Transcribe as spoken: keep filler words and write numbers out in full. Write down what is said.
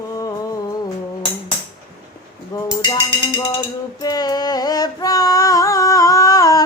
গৌরাঙ্গ রূপে প্রাণ।